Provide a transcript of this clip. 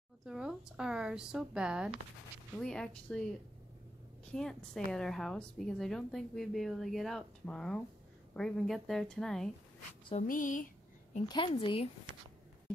The roads are so bad that we actually can't stay at our house because I don't think we'd be able to get out tomorrow or even get there tonight. So me and Kenzie.